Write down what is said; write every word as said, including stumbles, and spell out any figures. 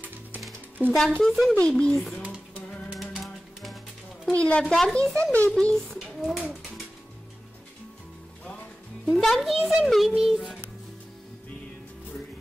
Doggies and babies. We love doggies and babies. Doggies and babies.